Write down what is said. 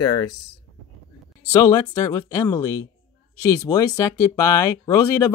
So let's start with Emily. She's voice acted by Rosie.